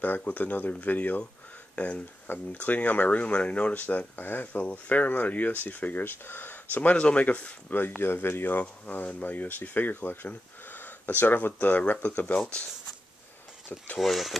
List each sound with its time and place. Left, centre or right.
0.0 s speech: left
4.5 s speech: left
7.7 s speech: left
13.9 s speech: centre